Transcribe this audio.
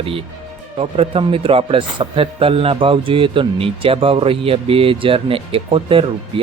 કરીએ. સૌપ્રથમ મિત્રો, આપણે સફેદ તલના ભાવ જોઈએ તો નીચા ભાવ રહ્યા 2071 રૂપિયા.